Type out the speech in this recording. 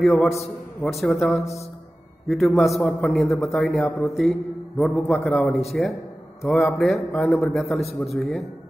Video WhatsApp અથવા યુટ્યુબમાં સ્માર્ટફોનની અંદર બતાવીને આ પ્રવૃત્તિ નોટબુકમાં કરાવવાની છે. તો હવે આપણે પાના નંબર 42 ઉપર જોઈએ.